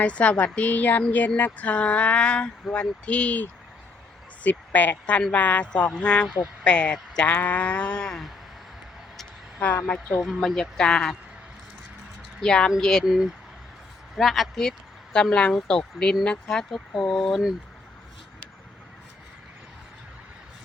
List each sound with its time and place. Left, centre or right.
0.0 s speech: centre
6.2 s speech: centre
6.7 s speech: centre
9.8 s speech: centre
10.2 s speech: centre
12.4 s speech: centre
13.1 s speech: centre